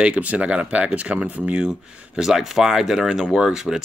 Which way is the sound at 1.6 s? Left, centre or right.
Centre.